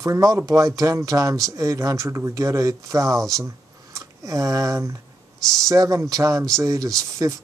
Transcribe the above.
If we multiply 10 times 800, we get 8,000. And 7 times 8 is